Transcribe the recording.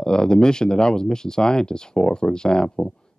The mission that I was mission scientist for, for example,